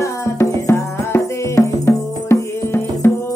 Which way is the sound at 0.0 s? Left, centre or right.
Left.